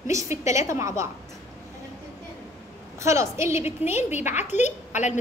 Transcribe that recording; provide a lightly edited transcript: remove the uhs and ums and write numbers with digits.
مش في الثلاثة مع بعض. خلاص اللي باتنين بيبعت لي على.